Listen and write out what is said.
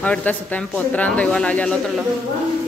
Ahorita se está empotrando igual allá al otro lado.